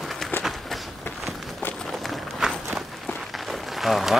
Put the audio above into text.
All